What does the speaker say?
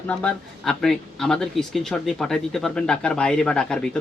Number, আপনি আমাদেরকে screenshot দিয়ে পাঠিয়ে দিতে পারবেন ঢাকার বাইরে বা ঢাকার ভিতর।